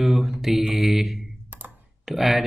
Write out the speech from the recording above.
To add